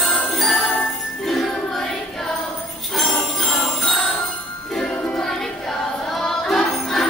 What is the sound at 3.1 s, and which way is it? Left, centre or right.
Jingle bell, left.